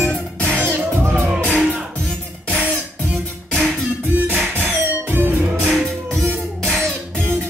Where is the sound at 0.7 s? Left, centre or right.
Right.